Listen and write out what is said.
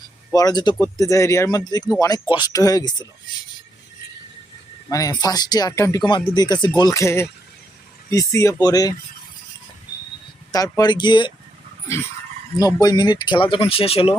পরাজিত করতে যায় রিয়াল মাদ্রিদ কিন্তু অনেক কষ্ট হয়ে গেছিলো। মানে ফার্স্টে আটলান্টিকো মাদ্রিদের কাছে গোল খেয়ে পিছিয়ে পড়ে, তারপরে গিয়ে 90 মিনিট খেলা যখন শেষ হলো।